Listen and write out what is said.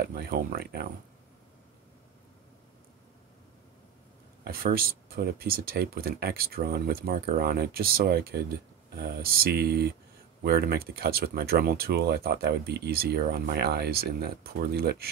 At my home right now. I first put a piece of tape with an X drawn with marker on it just so I could see where to make the cuts with my Dremmel tool. I thought that would be easier on my eyes in that poorly lit